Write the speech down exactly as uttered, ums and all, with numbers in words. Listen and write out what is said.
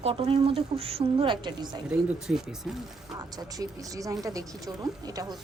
কটনের মধ্যে খুব সুন্দর একটা ডিজাইন। এটা কিন্তু থ্রি পিস, হ্যাঁ। আচ্ছা, থ্রি পিস ডিজাইনটা দেখি চলুন। এটা হচ্ছে।